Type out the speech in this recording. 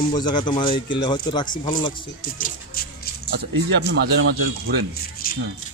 নম্বর জায়গাতে আমার এই কেল্লা হয়তো রাখছি, ভালো লাগছে। আচ্ছা, এই যে আপনি মাজারে মাজারে ঘোরেন, হ্যাঁ।